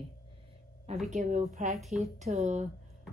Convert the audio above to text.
Abigail will practice to.